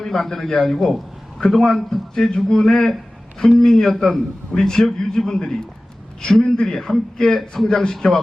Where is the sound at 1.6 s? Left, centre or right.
Centre.